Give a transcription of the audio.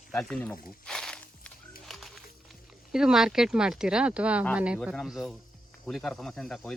ದಾಲ್ಚಿನ್ನಿ ಮೊಗ್ಗು. ಇದು ಮಾರ್ಕೆಟ್ ಮಾಡ್ತೀರಾ ಅಥವಾ ಮನೆ? ಈ ವರ್ಷ ನಮ್ಮದು ಕೂಲಿಕಾರ ಸಮಸ್ಯೆಯಿಂದ ಕೊಯ್ದು.